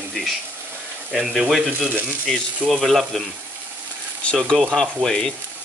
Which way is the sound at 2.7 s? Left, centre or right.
Centre.